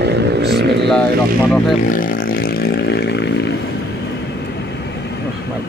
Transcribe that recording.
Bismillahirrahmanirrahim. Wah,